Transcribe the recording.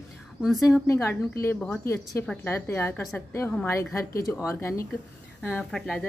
उनसे हम अपने गार्डन के लिए बहुत ही अच्छे फर्टिलाइज़र तैयार कर सकते हैं। और हमारे घर के जो ऑर्गेनिक फर्टिलाइज़र।